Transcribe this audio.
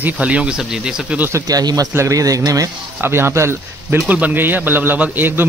फलियों की सब्जी देख सकते हो दोस्तों, क्या ही मस्त लग रही है देखने में। अब यहाँ पे बिल्कुल बन गई है, मतलब लगभग 1-2।